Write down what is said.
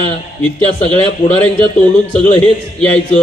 इतक्या सगळ्या पुढाऱ्यांच्या तोंडून सगळं हेच यायचं.